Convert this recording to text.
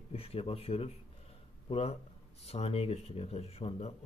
3 kere basıyoruz. Bura saniye gösteriyor arkadaşlar şu anda.